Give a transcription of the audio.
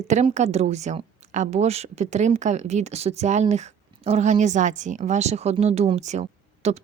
Підтримка друзів або ж підтримка від соціальних організацій, ваших однодумців. Тобто